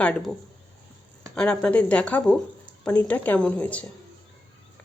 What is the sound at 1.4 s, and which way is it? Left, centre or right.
A woman's voice, centre.